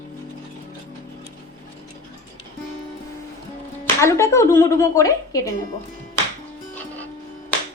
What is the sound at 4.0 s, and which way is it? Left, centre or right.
A woman's voice, centre.